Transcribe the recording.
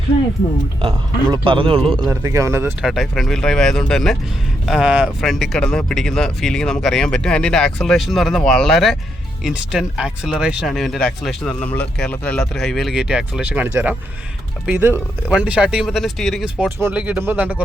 Drive mode. നമ്മൾ പറഞ്ഞോളൂ, നേരത്തേക്ക് അവനത് സ്റ്റാർട്ടായി. Front wheel drive ആയതുകൊണ്ട് തന്നെ ഫ്രണ്ടിൽ കിടന്ന് പിടിക്കുന്ന ഫീലിംഗ് നമുക്കറിയാൻ പറ്റും. ആൻഡ് ഇതിന്റെ ആക്സലറേഷൻ എന്ന് പറയുന്നത് വളരെ ഇൻസ്റ്റൻറ്റ് ആക്സിലറേഷൻ ആണ്. ഇതിന്റെ ഒരു ആക്സലറേഷൻ എന്ന് പറഞ്ഞാൽ നമ്മൾ കേരളത്തിലല്ലാത്തൊരു ഹൈവേയിൽ കയറ്റി ആക്സലറേഷൻ കാണിച്ചു തരാം. അപ്പോൾ ഇത് വണ്ടി സ്റ്റാർട്ട് ചെയ്യുമ്പോൾ തന്നെ സ്റ്റിയറിംഗ് സ്പോർട്സ് മോഡിലേക്ക് ഇടുമ്പോൾ നല്ല.